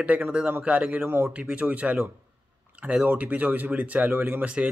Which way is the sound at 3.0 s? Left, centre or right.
Right.